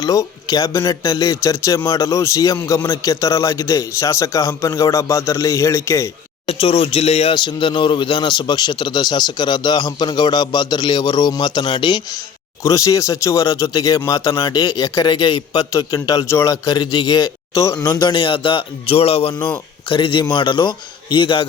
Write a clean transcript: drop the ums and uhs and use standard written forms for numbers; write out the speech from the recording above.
ಕ್ಯಾಬಿನೆಟ್ನಲ್ಲಿ ಚರ್ಚೆ ಮಾಡಲು ಸಿಎಂ ಗಮನಕ್ಕೆ ತರಲಾಗಿದೆ. ಶಾಸಕ ಹಂಪನಗೌಡ ಬಾದರ್ಲಿ ಹೇಳಿಕೆ. ರಾಯಚೂರು ಜಿಲ್ಲೆಯ ಸಿಂಧನೂರು ವಿಧಾನಸಭಾ ಕ್ಷೇತ್ರದ ಶಾಸಕರಾದ ಹಂಪನಗೌಡ ಬಾದರ್ಲಿ ಅವರು ಮಾತನಾಡಿ, ಕೃಷಿ ಸಚಿವರ ಜೊತೆಗೆ ಮಾತನಾಡಿ ಎಕರೆಗೆ 20 ಕ್ವಿಂಟಾಲ್ ಜೋಳ ಖರೀದಿಗೆ ಮತ್ತು ನೋಂದಣಿಯಾದ ಜೋಳವನ್ನು ಖರೀದಿ ಮಾಡಲು ಈಗಾಗಲೇ.